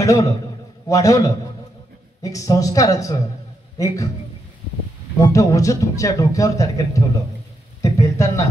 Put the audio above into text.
घडवलं, वाढवलं, एक संस्काराचं एक मोठं ओझं तुमच्या डोक्यावर त्या ठिकाणी ठेवलं. ते पेलताना.